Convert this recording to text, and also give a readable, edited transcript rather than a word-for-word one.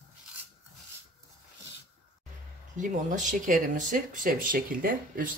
Limonla şekerimizi güzel bir şekilde.